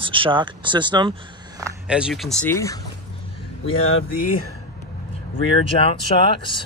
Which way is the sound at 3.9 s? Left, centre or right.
Left.